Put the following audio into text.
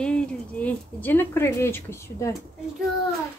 Иди на крылечко сюда. Да.